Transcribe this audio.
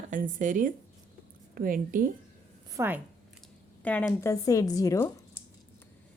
Answer is 25. त्यानंतर set zero.